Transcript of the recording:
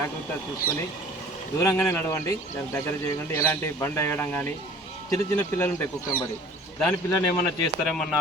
జాగ్రత్తగా చూసుకొని దూరంగానే నడవండి, దాని దగ్గర చేయకండి. ఎలాంటి బండ వేయడం కానీ, చిన్న చిన్న పిల్లలు ఉంటాయి కుక్కంబడి, దాని పిల్లల్ని ఏమన్నా చేస్తారేమన్నా.